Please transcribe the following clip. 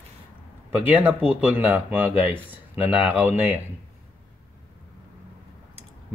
Pag yan naputol na mga guys, nanakaw na yan.